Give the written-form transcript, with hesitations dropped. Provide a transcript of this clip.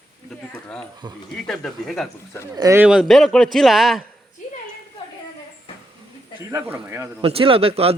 ಡಬ್ಬಿ ಕೊಟ್ರಾ? ಈ ಟೈಪ್ ಡಬ್ಬಿ ಹೇಗೆ ಹಾಕ್ಬೇಕು ಸರ್? ಏ, ಒಂದು ಬೇರೆ ಕೊಡ ಚೀಲ. ಚೀಲ ಕೊಡಮ್ಮ ಯಾವ್ದಾದ್ರು. ಒಂದು ಚೀಲ ಬೇಕು. ಅದು.